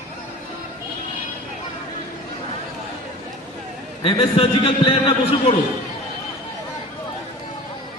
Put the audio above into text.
MS surgical প্লেয়াররা বসে পড়ো।